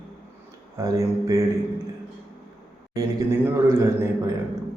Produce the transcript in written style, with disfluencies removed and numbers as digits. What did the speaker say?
ആരെയും പേടിയുമില്ല. എനിക്ക് നിങ്ങളോടൊരു കാര്യമേ പറയാനുള്ളൂ.